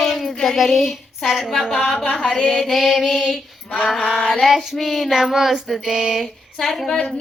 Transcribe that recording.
కరి సర్వపాప హరే దేవి మహాలక్ష్మి నమోస్తుతే. సర్వజ్ఞ.